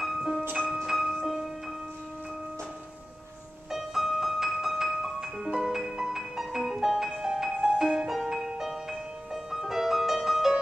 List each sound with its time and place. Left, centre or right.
0.4 s music: right
0.8 s music: centre
3.7 s music: centre
8.1 s music: centre